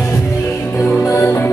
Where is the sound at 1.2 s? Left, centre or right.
Left.